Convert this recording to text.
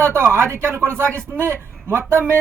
ఆధిక్యాన్ని కొనసాగిస్తుంది. మొత్తం మీద.